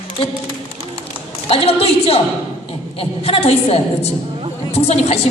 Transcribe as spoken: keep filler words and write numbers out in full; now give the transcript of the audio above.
예, 마지막 또 있죠? 예, 예, 하나 더 있어요. 그렇지. 풍선이 관심.